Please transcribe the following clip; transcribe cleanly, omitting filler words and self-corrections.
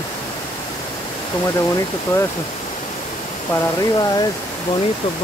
Cómo es de bonito todo eso. Para arriba es bonito.